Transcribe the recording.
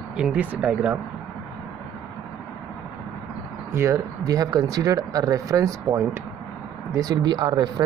In this diagram, here we have considered a reference point. This will be our reference.